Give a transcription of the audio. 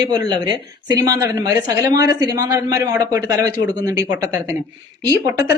പോലുള്ളവര്, cinema നടന്മാര്, സകലമാന cinema നടന്മാരും അവിടെ പോയിട്ട് തലവെച്ച് കൊടുക്കുന്നുണ്ട് ഈ പൊട്ടത്തരത്തിന്. ഈ പൊട്ടത്തരത്തിന്.